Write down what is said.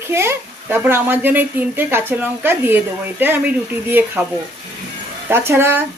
খেয়ে তারপর আমার জন্য এই 3টে কাঁচা লঙ্কা দিয়ে দেবো, এটা আমি রুটি দিয়ে খাবো। তাছাড়া।